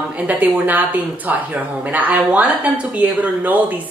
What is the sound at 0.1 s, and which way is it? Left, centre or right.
A woman's voice, right.